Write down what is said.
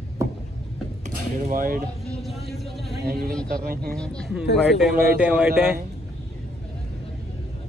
फिर wide angling कर रहे हैं। वाइट है, वाइट है, वाइट है।